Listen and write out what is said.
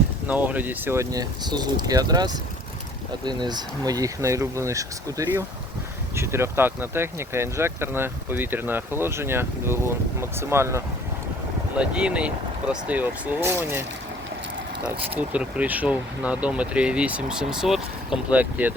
На огляді сьогодні Suzuki Address, один із моїх найулюбленіших скутерів. Чотирьохтактна техніка, інжекторне, повітряне охолодження, двигун максимально надійний, простий в обслуговуванні. Так, скутер прийшов на одометрі 8700, в комплекті.